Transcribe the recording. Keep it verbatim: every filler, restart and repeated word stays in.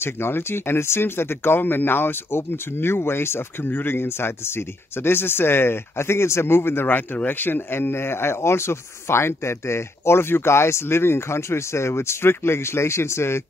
technology, and it seems that the government now is open to new ways of commuting inside the city. So this is, uh, I think it's a move in the right direction, and uh, I also find that uh, all of you guys living in countries uh, with strict legislations uh,